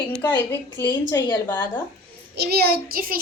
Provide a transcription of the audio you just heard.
ఇంకా ఇవి క్లీన్ చెయ్యాలి బాగా. ఇవి వచ్చి.